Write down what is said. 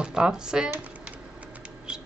Аннотации.